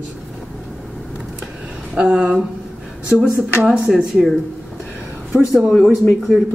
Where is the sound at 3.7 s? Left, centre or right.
Centre.